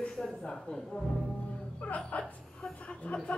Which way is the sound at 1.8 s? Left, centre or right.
Left.